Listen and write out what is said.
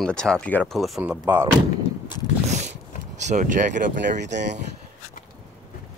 The top, you got to pull it from the bottom. So jack it up and everything.